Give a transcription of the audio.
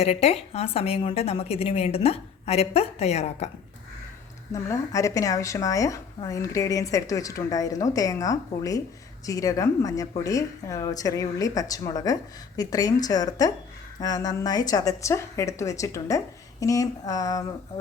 വരട്ടെ. ആ സമയം കൊണ്ട് നമുക്കിതിന് വേണ്ടുന്ന അരപ്പ് തയ്യാറാക്കാം. നമ്മൾ അരപ്പിനാവശ്യമായ ഇൻഗ്രീഡിയൻസ് എടുത്തു വെച്ചിട്ടുണ്ടായിരുന്നു. തേങ്ങ, പുളി, ജീരകം, മഞ്ഞൾപ്പൊടി, ചെറിയുള്ളി, പച്ചമുളക് ഇത്രയും ചേർത്ത് നന്നായി ചതച്ച് എടുത്തു വെച്ചിട്ടുണ്ട്. ഇനി.